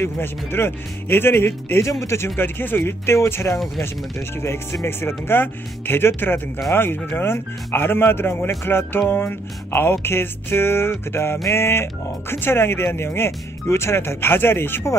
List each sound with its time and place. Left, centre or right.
0.0 s speech: left
1.9 s speech: left